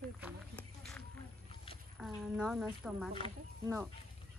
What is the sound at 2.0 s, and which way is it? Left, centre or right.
A woman's voice, centre.